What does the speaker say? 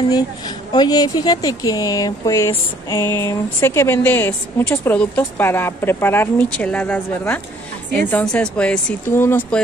Oye, fíjate que pues sé que vendes muchos productos para preparar micheladas, ¿verdad? Así es. Entonces, pues si tú nos puedes